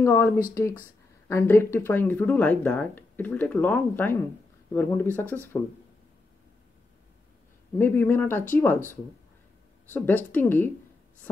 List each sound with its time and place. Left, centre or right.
0.0 s speech: centre
7.7 s speech: centre